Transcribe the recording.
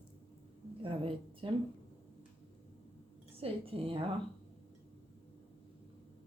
İlave ettim. Zeytinyağı.